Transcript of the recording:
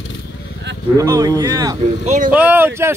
Oh, yeah. Oh, Jeff.